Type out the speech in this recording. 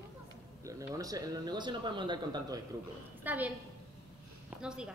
En los negocios no podemos andar con tantos escrúpulos. Está bien. No sigas.